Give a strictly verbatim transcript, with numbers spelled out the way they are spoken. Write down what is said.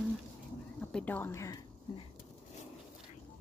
เอาไปดองค่ะนะ